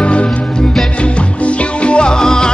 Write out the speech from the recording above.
Better what you are.